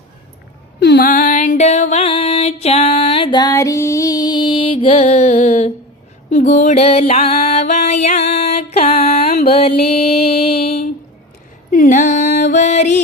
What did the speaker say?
मांडवाच्या दारी ग गुड लावाया खांबले. नवरी.